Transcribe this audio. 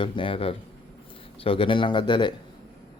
Na error. So, ganun lang kadali.